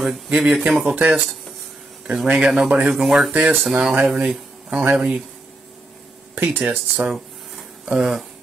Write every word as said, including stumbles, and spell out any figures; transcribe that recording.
To give you a chemical test because we ain't got nobody who can work this, and I don't have any I don't have any P tests. So uh,